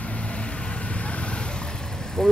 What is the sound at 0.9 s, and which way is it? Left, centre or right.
Vehicle, left.